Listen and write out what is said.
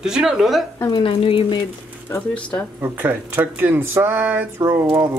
Did you not know that? I mean, I knew you made other stuff. Okay, tuck in the sides, roll all the